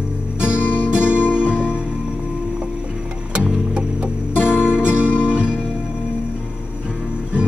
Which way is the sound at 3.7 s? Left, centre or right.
Right.